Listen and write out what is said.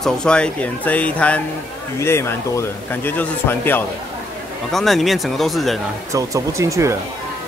走出来一点，这一摊鱼类蛮多的，感觉就是船钓的。刚刚那里面整个都是人啊，走不进去了。